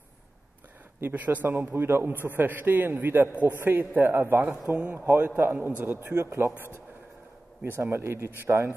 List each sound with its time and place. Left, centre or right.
1.0 s a man's voice: right
4.6 s a man's voice: centre; by 6.5 s right
7.6 s speech: right